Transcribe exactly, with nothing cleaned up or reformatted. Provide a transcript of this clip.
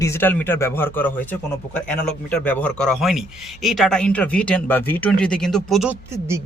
Digital meter ব্যবহার করা হয়েছে, কোনো প্রকার অ্যানালগ মিটার ব্যবহার করা হয়নি। এই tata Intra V ten বা ভি টোয়েন্টিতে কিন্তু প্রযুক্তির দিক।